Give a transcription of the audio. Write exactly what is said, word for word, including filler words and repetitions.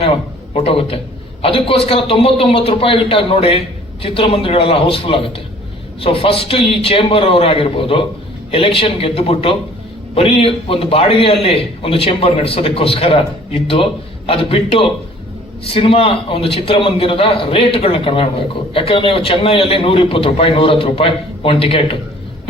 ಹೊಟ್ಟೋಗುತ್ತೆ. ಅದಕ್ಕೋಸ್ಕರ ತೊಂಬತ್ತೊಂಬತ್ತು ರೂಪಾಯಿ ಇಟ್ಟಾಗ ನೋಡಿ, ಚಿತ್ರಮಂದಿರಗಳೆಲ್ಲ ಹೌಸ್ಫುಲ್ ಆಗುತ್ತೆ. ಸೊ ಫಸ್ಟ್ ಈ ಚೇಂಬರ್ ಅವರಾಗಿರ್ಬೋದು, ಎಲೆಕ್ಷನ್ ಗೆದ್ದುಬಿಟ್ಟು ಬರೀ ಒಂದು ಬಾಡಿಗೆಯಲ್ಲಿ ಒಂದು ಚೇಂಬರ್ ನಡೆಸೋದಕ್ಕೋಸ್ಕರ ಇದ್ದು, ಅದು ಬಿಟ್ಟು ಸಿನಿಮಾ ಒಂದು ಚಿತ್ರಮಂದಿರದ ರೇಟ್ಗಳನ್ನ ಕಡಿಮೆ ಮಾಡಬೇಕು. ಯಾಕಂದ್ರೆ ನೀವು ಚೆನ್ನೈಯಲ್ಲಿ ನೂರ ಇಪ್ಪತ್ತು ರೂಪಾಯಿ, ನೂರತ್ತು ರೂಪಾಯಿ ಒಂದು ಟಿಕೆಟ್.